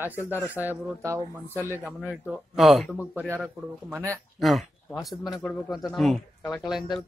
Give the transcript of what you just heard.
ತಹಸೀಲ್ದಾರ್ ಸಾಹೇಬರು ತಾವು ಮನಸ್ಸಲ್ಲಿ ಗಮನ ಇಟ್ಟು ಕುಟುಂಬಕ್ಕೆ ಪರಿಹಾರ ಕೊಡ್ಬೇಕು, ಮನೆ ವಾಸದ ಮನೆ ಕೊಡ್ಬೇಕು ಅಂತ ನಾವು ಕಳಕಳಿಯಿಂದ.